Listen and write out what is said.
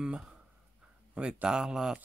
Vytáhla.